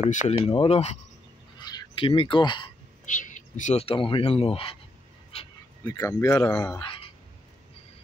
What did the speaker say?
Servicio del inodoro químico. Nosotros estamos viendo de cambiar a